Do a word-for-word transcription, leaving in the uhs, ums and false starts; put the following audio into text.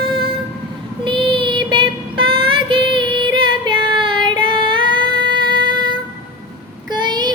ನೀ ಬೆಪ್ಪಾಗಿ ಇರಬ್ಯಾಡ. ಕೈ.